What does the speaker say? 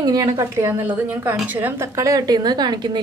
എങ്ങനെയാണ് കട്ട് ചെയ്യാന്നുള്ളത് ഞാൻ കാണിച്ചു തരാം. തക്കാളി കട്ട് ചെയ്യുന്നത് കാണിക്കുന്നില്ല.